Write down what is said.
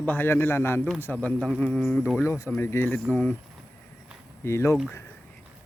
Bahayan nila nandun sa bandang dulo, sa may gilid ng ilog.